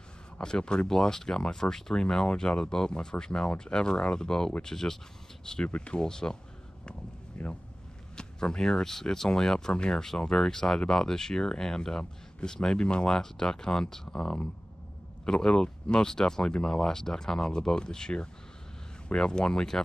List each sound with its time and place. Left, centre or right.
0.4 s speech: centre
7.3 s speech: left